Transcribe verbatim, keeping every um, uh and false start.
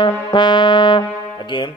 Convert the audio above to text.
Again.